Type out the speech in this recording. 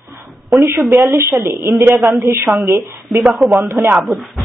1942 সালে ইন্দিরা গান্ধীর সঙ্গে বিবাহ বন্ধনে আবদ্ধ।